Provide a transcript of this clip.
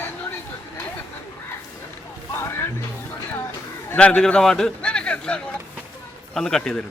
ഇത് അനധികൃതമായിട്ട് അന്ന് കട്ട് ചെയ്തിട്ടുണ്ട്.